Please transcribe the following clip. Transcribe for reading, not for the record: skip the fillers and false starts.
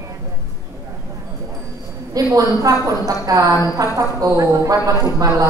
นิมนต์พระพลตการพัทธโกวัดปทุมมาลา